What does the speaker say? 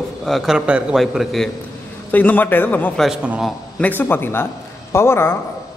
கரெக்டாக இருக்க வாய்ப்பு இருக்குது. ஸோ இந்த மாதிரி டயத்தில் நம்ம ஃப்ளாஷ் பண்ணணும். நெக்ஸ்ட்டு பார்த்தீங்கன்னா பவராக.